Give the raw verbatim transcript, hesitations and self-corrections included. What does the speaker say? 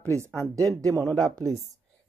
Place and then them another place.